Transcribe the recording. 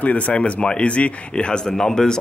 The same as my Issi. It has the numbers